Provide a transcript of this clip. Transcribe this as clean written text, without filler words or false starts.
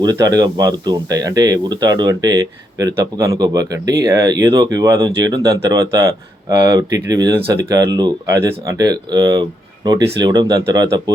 ఉరితాడుగా మారుతూ ఉంటాయి. అంటే ఉరితాడు అంటే మీరు తప్పుగా అనుకోబాకండి. ఏదో ఒక వివాదం చేయడం, దాని తర్వాత టీటీడీ విజిలెన్స్ అధికారులు ఆదేశం అంటే నోటీసులు ఇవ్వడం, దాని తర్వాత.